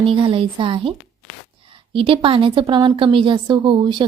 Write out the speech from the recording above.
घालायचं आहे. इथे पाण्याचं प्रमाण कमी जास्त होऊ शकतं.